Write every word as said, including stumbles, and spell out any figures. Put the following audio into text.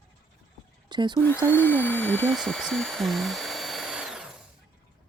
제 손이 잘리면은 일을 할 수 없으니까요.